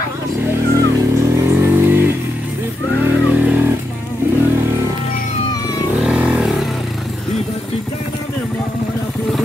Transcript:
E vai ficar na memória.